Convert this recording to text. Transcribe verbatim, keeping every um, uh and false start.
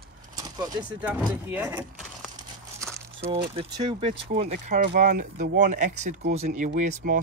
You've got this adapter here. So the two bits go into the caravan, the one exit goes into your waste master.